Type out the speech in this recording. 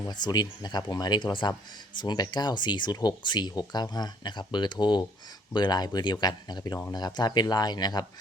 งหวัดสุรินทร์นะครับผมหมายเลขโทรศัพท์ 0894064695 นะครับเบอร์โทรเบอร์ไลน์เบอร์เดียวกันนะครับพี่น้องนะครับถ้าเป็นไลน์นะครับ